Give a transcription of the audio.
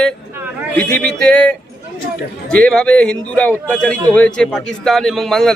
পৃথিবীতে যেভাবে হিন্দুরা অত্যাচারিত হয়েছে পাকিস্তান এবং বাংলাদেশ।